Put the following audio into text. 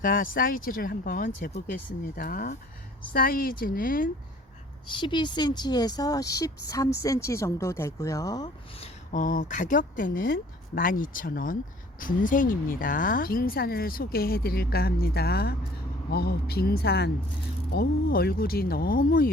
사이즈를 한번 재보겠습니다. 사이즈는 12cm에서 13cm 정도 되고요. 가격대는 12,000원 군생입니다. 빙산을 소개해 드릴까 합니다. 빙산. 얼굴이 너무